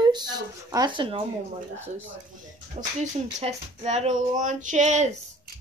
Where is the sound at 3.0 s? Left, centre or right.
Right.